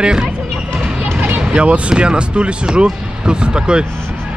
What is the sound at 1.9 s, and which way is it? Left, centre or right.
Speech, right.